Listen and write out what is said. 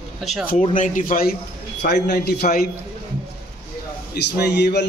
अच्छा। 495, 595। इसमें ये वाले।